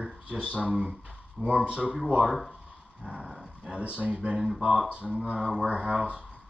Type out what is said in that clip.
Just some warm soapy water. Now this thing's been in the box in the warehouse.